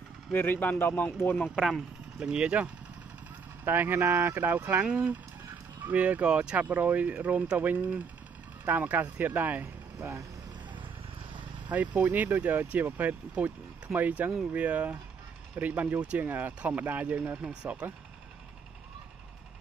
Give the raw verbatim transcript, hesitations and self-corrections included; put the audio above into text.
វារីកបានដល់ម៉ោងបួនម៉ោងប្រាំល្ងាចតែថ្ងៃណាក្តៅខ្លាំងវាក៏ឆាប់រយរោមទៅវិញតាមអាកាសធាតុដែរបាទហើយពូជនេះដូចជាប្រភេទពូជថ្មីអញ្ចឹងវារីកបានយូរជាងធម្មតាយើងនៅក្នុងស្រុក។